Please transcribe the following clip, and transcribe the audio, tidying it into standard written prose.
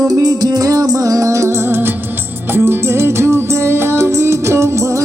তুমি যে আমার, যুগে যুগে আমি তোমার।